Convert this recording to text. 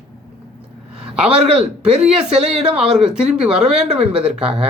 அவர்கள் பெரிய சிலையிடம் அவர்கள் திரும்பி வர வேண்டும் என்பதற்காக.